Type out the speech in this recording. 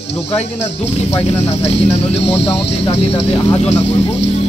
Lukai kena dukh ki pai kena nathaki kena, nohole Mon town te tate tate aha jua nakuribo.